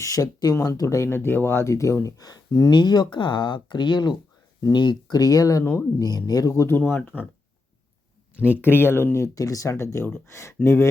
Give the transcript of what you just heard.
శక్తిమంతుడైన దేవాది దేవుని నీ యొక్క క్రియలు, నీ క్రియలను నేను ఎరుగుదును అంటున్నాడు. నీ క్రియలు నీకు తెలుసు అంట దేవుడు. నీవే.